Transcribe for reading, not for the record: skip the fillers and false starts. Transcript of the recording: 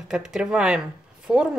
Так, открываем форму.